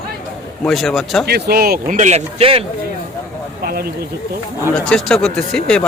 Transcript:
মহিষের বাচ্চা। কি চোখ হুন্ডা লাগছেন? আমরা চেষ্টা করতেছি এই।